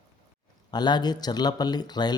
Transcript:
అలాగే చర్లపల్లి రైల్వే.